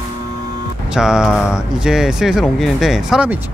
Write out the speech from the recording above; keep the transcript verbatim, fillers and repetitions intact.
자, 이제 슬슬 옮기는데 사람이.